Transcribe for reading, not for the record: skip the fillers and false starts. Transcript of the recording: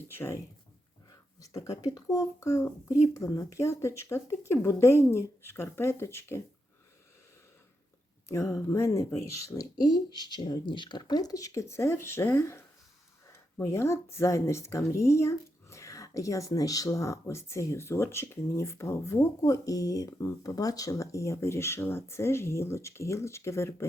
Чай. Ось така підковка, укріплена п'яточка, такі буденні шкарпеточки в мене вийшли. І ще одні шкарпеточки, це вже моя дизайнерська мрія. Я знайшла ось цей узорчик, він мені впав в око і побачила, і я вирішила, це ж гілочки, гілочки верби.